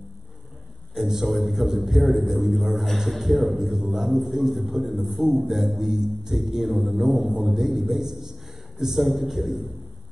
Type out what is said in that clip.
And so it becomes imperative that we learn how to take care of it, because a lot of the things that put in the food that we take in on the norm on a daily basis is set up to kill you.